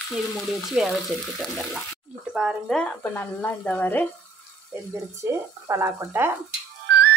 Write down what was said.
இது மூடி வச்சு வேக வச்சு எடுத்துகிட்டு வந்துடலாம். இட்டு பாருங்கள், அப்போ நல்லா இந்த வாறு வெந்துருச்சு பலாக்கொட்டை.